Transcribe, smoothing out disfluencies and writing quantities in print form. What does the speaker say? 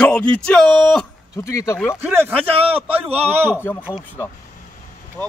저기 있죠. 저쪽에 있다고요? 그래, 가자. 빨리 와. 오케이, 오케이, 한번 가봅시다.